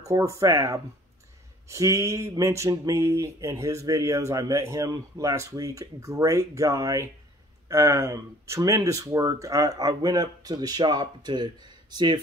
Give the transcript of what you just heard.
Core Fab. He mentioned me in his videos. I met him last week. Great guy. Tremendous work. I went up to the shop to see if